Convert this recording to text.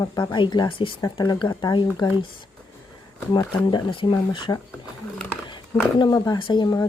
Magpa-eyeglasses na talaga tayo, guys. Tumatanda na si Mama siya. Hindi ko na mabasa yung mga